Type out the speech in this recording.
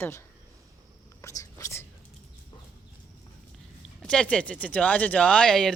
சரி சரி சரி சரி சரி.